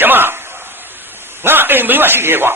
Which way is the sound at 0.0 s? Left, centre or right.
Right.